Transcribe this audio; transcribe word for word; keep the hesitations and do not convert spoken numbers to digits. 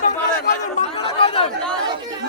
মার্কাটা কয় দেন?